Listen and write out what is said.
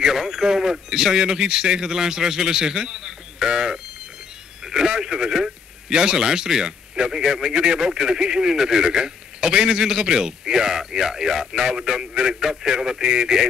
Keer langskomen. Zou jij nog iets tegen de luisteraars willen zeggen? Luisteren ze? Ja, ze luisteren, ja. Ja, maar jullie hebben ook televisie nu natuurlijk, hè? Op 21 april. Ja. Nou, dan wil ik dat zeggen wat die